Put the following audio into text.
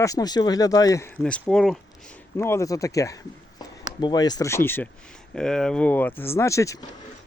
Страшно все виглядає, не спору. Ну, але то таке. Буває страшніше. Вот. Значить,